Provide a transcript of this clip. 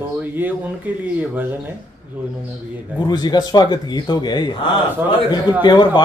तो ये उनके लिए ये भजन है जो इन्होंने भी ये गाया। गुरु जी का स्वागत गीत हो गया ये। हाँ, स्वागत। बिल्कुल प्योर।